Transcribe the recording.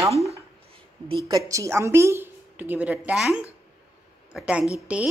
The Kacchi Ambi to give it a tang, a tangy taste.